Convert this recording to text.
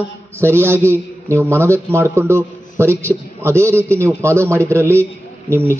ಸರಿಯಾಗಿ ನೀವು ಮನದಟ್ಟು ಮಾಡಿಕೊಂಡು ಪರೀಕ್ಷೆ ಅದೇ ರೀತಿ ನೀವು ಫಾಲೋ ಮಾಡಿದ್ರಲ್ಲಿ ನಿಮ್ಮ.